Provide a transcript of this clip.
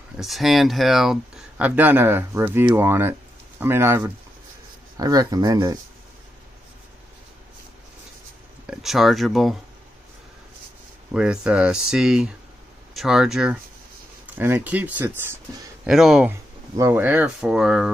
It's handheld. I've done a review on it. I mean, I recommend it. Chargeable with a C charger, and it keeps it'll blow air for